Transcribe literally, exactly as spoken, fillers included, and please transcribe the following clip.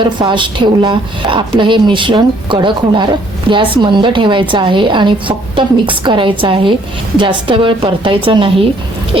Fast ठेवला आपलं हे मिश्रण कडक होणार. गॅस मंद ठेवायचा आहे आणि फक्त मिक्स करायचं आहे, जास्त वेळ परतायचं नाही.